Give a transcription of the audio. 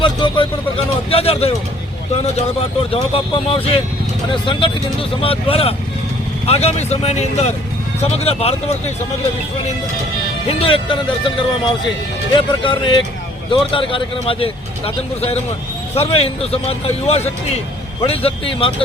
પર જો કોઈ પણ પ્રકારનો અત્યાચાર થયો તો એનો જડબાતોડ જવાબ આપવામાં આવશે અને સંગઠિત હિન્દુ સમાજ દ્વારા આગામી સમયની અંદર સમગ્ર ભારત વર્ષની, સમગ્ર વિશ્વની અંદર હિન્દુ એકતાના દર્શન કરવામાં આવશે. એ પ્રકારનો એક જોરદાર કાર્યક્રમ આજે રાધનપુર શહેરમાં સર્વે હિન્દુ સમાજના યુવા શક્તિ, વડીલ શક્તિ, માતૃ.